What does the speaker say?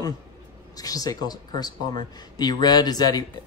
I was going to say Carson Palmer. The red is